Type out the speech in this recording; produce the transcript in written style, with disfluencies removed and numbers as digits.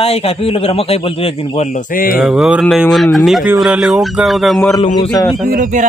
आई का पिउलो बेरा मकाई बोल दुई एक दिन बोललो से। और नहीं मन नी पिउराले ओगा ओगा मरलो मूसा। नी पिउलो बेरा।